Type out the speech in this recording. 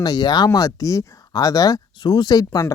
ஏமாற்றி அதை சூசைட் பண்ணுற.